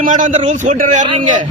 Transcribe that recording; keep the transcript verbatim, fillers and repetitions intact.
ಮಾಡೋ ಅಂತ ರೂಲ್ಸ್ ಕೊಟ್ಟಿರೋ ಯಾರು ನಿಂಗೆ?